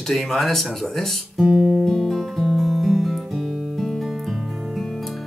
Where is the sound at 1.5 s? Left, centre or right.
Centre.